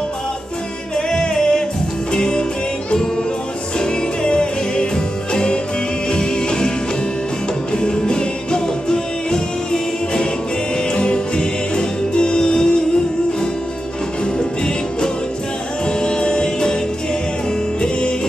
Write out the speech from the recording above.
မှာသွေးနဲ့ပြင်းတွေကိုတော့ရှိနေလေပြီလူတွေကိုသွေးနဲ့ကယ်တင်သူအပြစ်ကိုထိုင်ရခဲ့လေ။